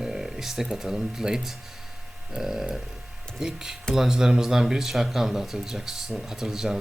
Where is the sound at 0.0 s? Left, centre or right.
Centre.